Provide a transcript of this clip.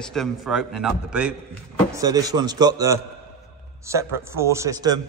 System for opening up the boot. So this one's got the separate floor system.